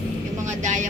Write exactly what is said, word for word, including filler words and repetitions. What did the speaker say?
Yung mga diamond.